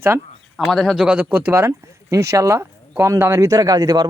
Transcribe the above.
চান আমাদের সাথে যোগাযোগ করতে পারেন, ইনশাল্লাহ কম দামের ভিতরে গাড়ি দিতে পারবো।